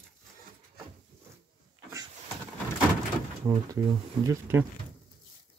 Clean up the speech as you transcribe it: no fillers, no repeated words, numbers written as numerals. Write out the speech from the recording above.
Вот ее диски.